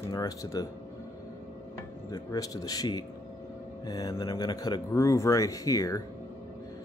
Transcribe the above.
From the rest of the sheet, and then I'm going to cut a groove right here.